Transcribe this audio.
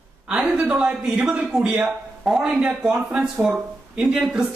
1920-ൽ കൂടിയ All India Conference for Indian Christian.